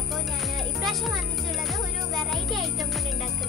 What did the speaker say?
അപ്പോൾ ഞാൻ ഇപ്രാവശ്യം വന്നിട്ടുള്ളത് ഒരു വെറൈറ്റി ഐറ്റം കൊണ്ട് ഉണ്ടാക്കുന്ന.